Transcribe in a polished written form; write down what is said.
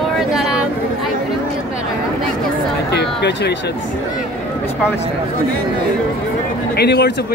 That I couldn't feel better. Thank you so Thank you. much. Congratulations. Miss Palestine. Any words of